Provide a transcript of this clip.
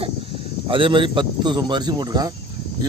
அதே மாதிரி 10 சொம்பு அரிசி போட்டிருக்கேன்.